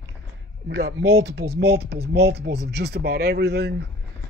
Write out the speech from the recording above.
We got multiples, multiples, multiples of just about everything.